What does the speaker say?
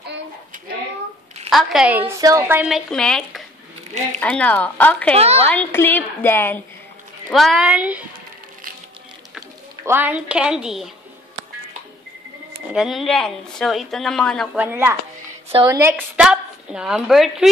And two. Okay, so kay Mekmek, ano, okay, one clip, then one candy. Ganun rin. So, ito na mga nakuha nila. So, next up, number 3.